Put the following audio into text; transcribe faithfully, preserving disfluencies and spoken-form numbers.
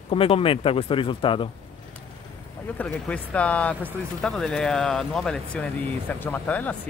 Come commenta questo risultato? Io credo che questa, questo risultato della nuova elezione di Sergio Mattarella sia